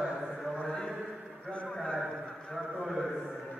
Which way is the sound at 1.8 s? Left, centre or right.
Centre.